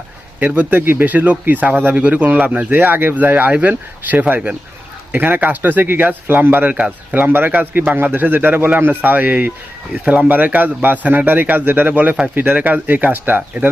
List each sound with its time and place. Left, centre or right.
0.3 s a man's voice: right